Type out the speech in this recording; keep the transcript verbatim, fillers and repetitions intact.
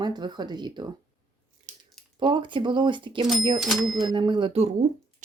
Момент виходу відео. По акції було ось таке моє улюблене мило Дуру.